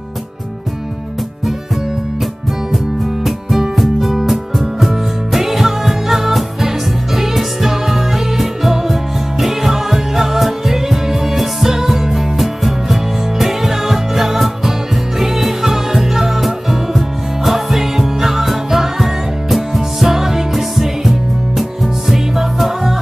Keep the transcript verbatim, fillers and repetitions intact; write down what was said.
Vi holder fast, vi står imod, vi holder lyset. Vi lukker op, vi holder ud og finder vej, så vi kan se, se hvorfor.